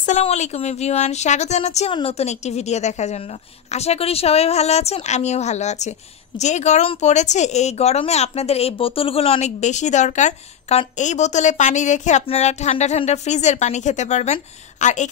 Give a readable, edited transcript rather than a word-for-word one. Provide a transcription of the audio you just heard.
আসসালামু আলাইকুম এভরিওয়ান, স্বাগত জানাচ্ছি আমার নতুন একটি ভিডিও দেখার জন্য। আশা করি সবাই ভালো আছেন, আমিও ভালো আছি। যে গরম পড়েছে এই গরমে আপনাদের এই বোতলগুলো অনেক বেশি দরকার, কারণ এই বোতলে পানি রেখে আপনারা ঠান্ডা ঠান্ডা ফ্রিজের পানি খেতে পারবেন। আর